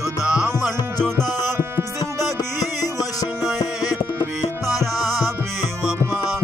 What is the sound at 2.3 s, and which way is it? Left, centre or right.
Music, left.